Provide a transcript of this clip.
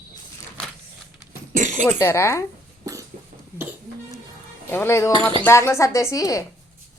కొట్టారా? ఇవ్వలేదు హోంవర్క్. బ్యాగ్లో సర్దేసి.